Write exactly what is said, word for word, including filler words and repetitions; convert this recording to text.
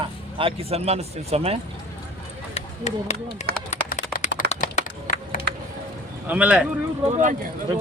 ಹಾಕಿ ಸನ್ಮಾನಿಸ್ತೀನಿ ಸ್ವಾಮಿ. ಆಮೇಲೆ.